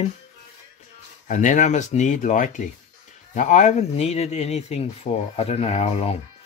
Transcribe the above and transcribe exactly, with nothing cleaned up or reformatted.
And then I must knead lightly. Now I haven't kneaded anything for I don't know how long.